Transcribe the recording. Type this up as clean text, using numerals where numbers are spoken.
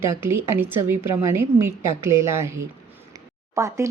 टाकली आणि चवीप्रमाणे मीठ टाकलेलं आहे. पातेल्यात.